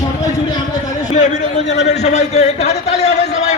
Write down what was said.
সময় জুড়ে আমরা তাদের অভিনন্দন জানাবেন সবাইকে, একটু হাতে তালি হবে সবাই।